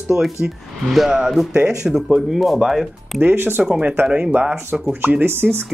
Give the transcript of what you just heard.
Gostou aqui do teste do PUBG Mobile, deixa seu comentário aí embaixo, sua curtida e se inscreva.